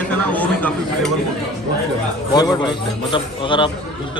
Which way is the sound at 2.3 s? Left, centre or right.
Centre.